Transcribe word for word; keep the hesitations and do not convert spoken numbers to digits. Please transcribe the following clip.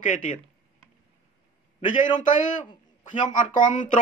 គេទៀត។ និយាយរួមទៅ ខ្ញុំអត់គាំទ្រ។